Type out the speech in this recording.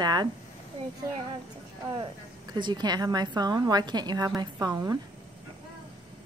Sad? I can't have the phone. Because you can't have my phone? Why can't you have my phone?